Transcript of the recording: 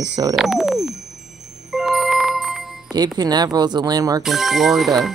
Minnesota. Cape Canaveral is a landmark in Florida.